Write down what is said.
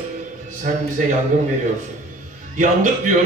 Sen bize yangın veriyorsun. Yandık diyoruz.